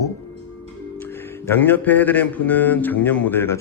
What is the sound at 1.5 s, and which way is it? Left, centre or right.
A man's voice, centre.